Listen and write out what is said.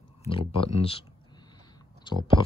Little buttons. It's all puffed.